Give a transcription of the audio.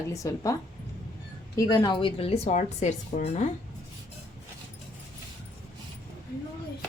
ಆಗಲಿ ಸ್ವಲ್ಪ. ಈಗ ನಾವು ಇದರಲ್ಲಿ ಸಾಲ್ಟ್ ಸೇರಿಸ್ಕೊಳ್ಳೋಣ.